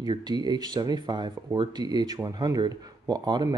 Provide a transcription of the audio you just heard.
Your DH75 or DH100 will automatically